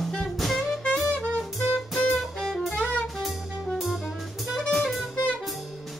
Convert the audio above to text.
(no speech)